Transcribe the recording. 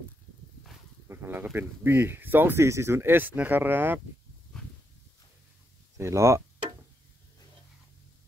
รถของเราก็เป็น B 2440S นะครับ ใส่ล้อ